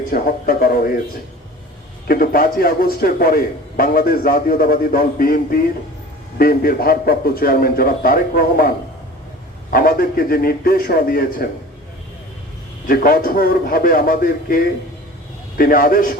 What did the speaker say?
হত্যা করা হয়েছে। কিন্তু 5ই আগস্টের পরে বাংলাদেশ জাতীয়তাবাদী দল বিএনপির ভারপ্রাপ্ত চেয়ারম্যান জনাব তারেক রহমান আমাদেরকে যে নির্দেশনা দিয়েছেন, যে কঠোরভাবে আমাদেরকে তিনি আদেশ।